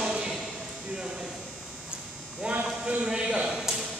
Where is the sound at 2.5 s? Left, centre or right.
Right.